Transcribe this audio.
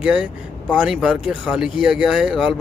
गया है, पानी भर के खाली किया गया है।